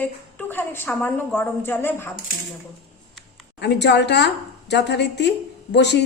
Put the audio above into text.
একটুখানি সামান্য গরম জলে ভাপ দিয়ে নেব। আমি জলটা যথারীতি বসিয়ে।